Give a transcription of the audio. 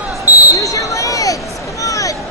Use your legs. Come on.